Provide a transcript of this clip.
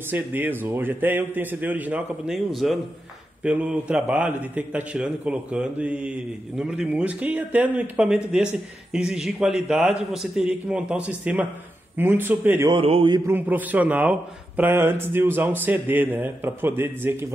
CDs hoje. Até eu que tenho CD original acabo nem usando pelo trabalho de ter que estar tirando e colocando e número de música, e até no equipamento desse exigir qualidade, você teria que montar um sistema muito superior ou ir para um profissional para antes de usar um CD, né, para poder dizer que